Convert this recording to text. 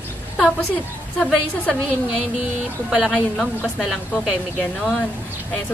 Tapos sabay sasabihin niya, hindi po pala ngayon ma'am, bukas na lang po, kaya may ganon. Ayan, so.